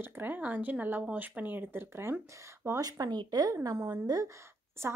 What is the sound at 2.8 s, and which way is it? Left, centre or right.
Speech, right.